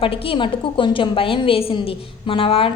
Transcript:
మటుకు కొంచెం భయం వేసింది.